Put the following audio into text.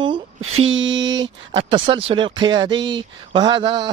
في التسلسل القيادي، وهذا.